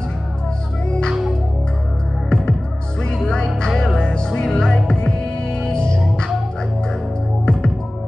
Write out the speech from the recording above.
Sweet like pear, sweet like peach, like that.